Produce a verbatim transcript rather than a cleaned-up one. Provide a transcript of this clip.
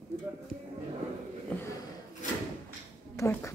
Так.